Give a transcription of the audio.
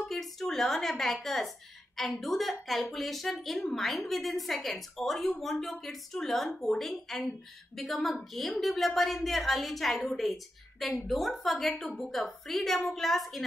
Kids to learn abacus and do the calculation in mind within seconds, or you want your kids to learn coding and become a game developer in their early childhood age, then don't forget to book a free demo class in